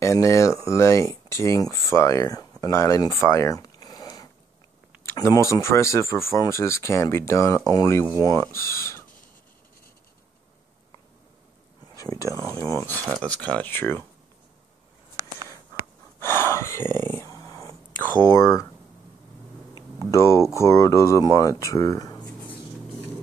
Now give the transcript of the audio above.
Annihilating fire. Annihilating fire. The most impressive performances can be done only once. Can be done only once. That's kind of true. Okay. Korodoza monitor.